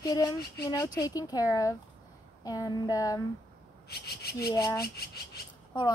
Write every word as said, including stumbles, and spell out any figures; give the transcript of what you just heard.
Get him, you know, taken care of. And, um, yeah. Hold on.